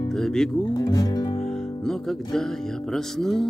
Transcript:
Бегу, но когда я проснусь.